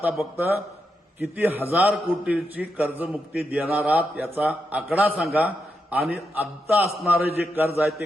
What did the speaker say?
आता फक्त किती हजार कोटीची कर्जमुक्ती देणार आहात याचा आकडा सांगा आणि आता असणारे जे कर्ज आहे ते.